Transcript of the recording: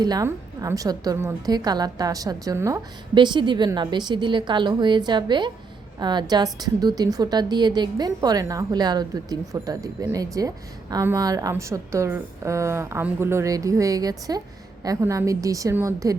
দিলাম আমসত্ত্বর মধ্যে কালারটা আসার জন্য। বেশি দিবেন না, বেশি দিলে কালো হয়ে যাবে। জাস্ট 2-3 ফোঁটা দিয়ে দেখবেন, পরে না হলে আরও 2-3 ফোঁটা দিবেন। এই যে আমার আমসত্ত্বর আমগুলো রেডি হয়ে গেছে। এখন আমি ডিশের মধ্যে।